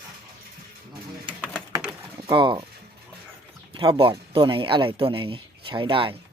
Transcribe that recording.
ก็ ถ้าบอร์ดตัวไหนอะไรตัวไหนใช้ได้